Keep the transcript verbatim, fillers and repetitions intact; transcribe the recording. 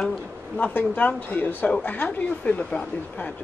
Nothing done to you. So how do you feel about these pageants?